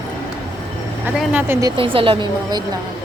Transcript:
Atayin natin dito yung salamin mo. Wait lang.